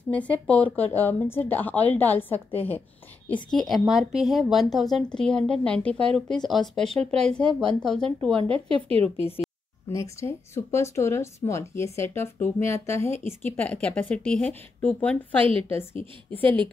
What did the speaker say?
में से पोर कर मीन्स ऑयल डाल सकते हैं। इसकी MRP है 1395 रुपीज़ और स्पेशल प्राइस है 1250 रुपीज़। नेक्स्ट है सुपर स्टोरर स्मॉल। ये सेट ऑफ 2 में आता है। इसकी कैपेसिटी है 2.5 लीटर्स की। इसे।